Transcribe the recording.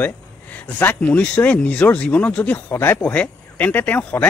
যাক মনুষ্যই নিজৰ জীৱনত যদি সদায় পঢ়ে, তেন্তে তেওঁ সদায়।